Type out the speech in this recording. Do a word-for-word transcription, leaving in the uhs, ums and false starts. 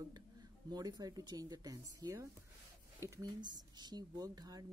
Modified to change the tense. Here it means she worked hard.